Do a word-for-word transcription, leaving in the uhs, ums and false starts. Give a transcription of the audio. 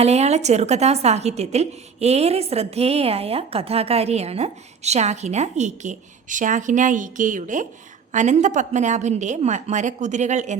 മലയാള ചെറുകഥാ സാഹിത്യത്തിൽ ഏറെ ശ്രദ്ധേയയായ കഥാകാരിയാണ് Shahina E K. Shahina E കെയുടെ അനന്തപത്മനാഭന്റെ മരക്കുതിരകൾ.